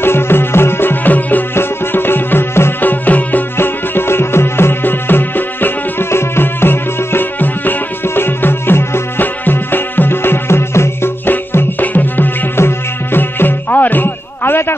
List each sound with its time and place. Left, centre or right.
0.0 s music: left
1.5 s music: left
2.8 s music: left
3.5 s music: left
6.0 s music: left
11.2 s music: left
12.5 s music: left